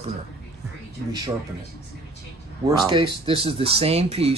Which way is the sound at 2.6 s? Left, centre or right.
Centre.